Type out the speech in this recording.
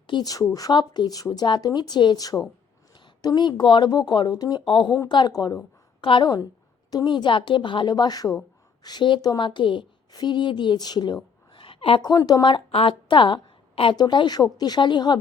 কিছু, সব কিছু যা তুমি চেয়েছো। তুমি গর্ব করো, তুমি অহংকার করো, কারণ তুমি যাকে ভালোবাসো সে তোমাকে ফিরিয়ে দিয়েছিল। এখন তোমার আত্মা এতটাই শক্তিশালী হবে।